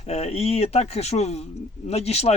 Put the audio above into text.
І так, що надійшла.